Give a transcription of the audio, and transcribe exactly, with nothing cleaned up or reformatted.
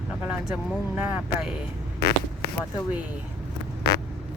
เรากำลังจะมุ่งหน้าไป มอเตอร์เวย์